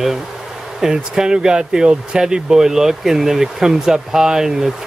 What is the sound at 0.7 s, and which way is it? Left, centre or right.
Speech, centre.